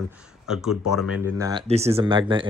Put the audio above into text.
A good bottom end in that. This is a Magna.